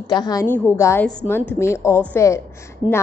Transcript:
कहानी होगा इस मंथ में ऑफ एयर।